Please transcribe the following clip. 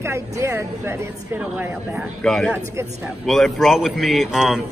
I did, but it's been a while back. Got it. Yeah, it's good stuff. Well, I brought with me.